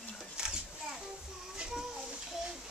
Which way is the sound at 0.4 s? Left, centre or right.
Right.